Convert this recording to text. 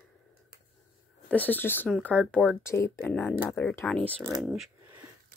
This is just some cardboard tape and another tiny syringe.